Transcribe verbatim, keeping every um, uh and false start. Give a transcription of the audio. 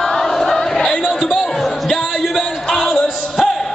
Eén hand omhoog. Ja, je bent alles. Hey!